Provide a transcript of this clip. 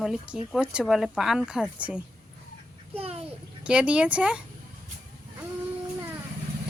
বলি কি করছো? বলে পান খাচ্ছি। কে দিয়েছে?